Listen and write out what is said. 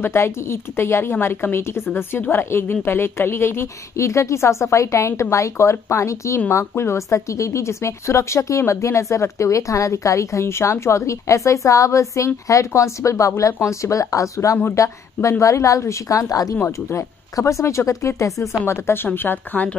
बताया कि ईद की तैयारी हमारी कमेटी के सदस्यों द्वारा एक दिन पहले कर ली गई थी। ईदगाह की साफ सफाई, टेंट, माइक और पानी की माकूल व्यवस्था की गई थी, जिसमें सुरक्षा के मद्देनजर रखते हुए थानाधिकारी घनश्याम चौधरी, एसआई साहब Singh, head constable Babulal, constable Asuram Hooda, Banwari Lal, Rishikant आदि मौजूद रहे। खबर समय जगत के लिए तहसील संवाददाता शमशाद खान।